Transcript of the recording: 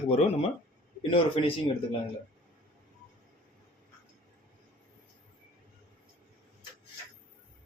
வரும். நம்ம இன்னொரு ஃபினிஷிங் எடுத்துக்கலாம் இதில்.